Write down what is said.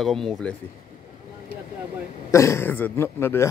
Go move lefty. So nothing there.